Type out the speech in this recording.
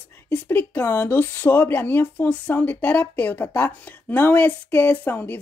Explicando sobre a minha função de terapeuta, tá? Não esqueçam de